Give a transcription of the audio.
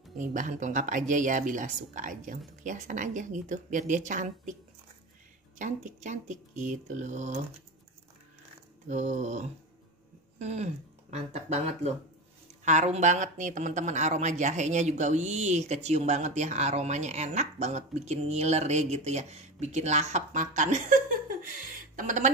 Ini bahan pelengkap aja ya, bila suka aja, untuk hiasan aja gitu, biar dia cantik. Cantik, cantik gitu loh. Tuh. Mantap banget loh. Harum banget nih teman-teman, aroma jahenya juga, wih, kecium banget ya, aromanya enak banget, bikin ngiler ya gitu ya, bikin lahap makan. Teman-teman.